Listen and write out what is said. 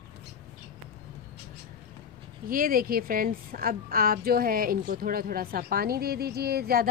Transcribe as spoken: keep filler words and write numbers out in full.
ये देखिए फ्रेंड्स, अब आप जो है इनको थोड़ा थोड़ा सा पानी दे दीजिए, ज़्यादा।